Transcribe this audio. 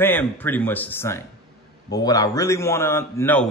Paying pretty much the same. But what I really want to know